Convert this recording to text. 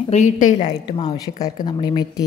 റീറ്റെയിലായിട്ടും ആവശ്യക്കാർക്ക് നമ്മൾ ഈ മെറ്റീരിയൽ.